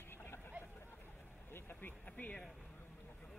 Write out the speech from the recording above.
Appuie, appuie.